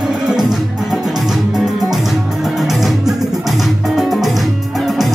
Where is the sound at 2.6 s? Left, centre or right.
Centre.